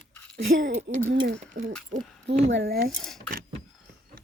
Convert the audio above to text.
Uyduna. Bumbalar.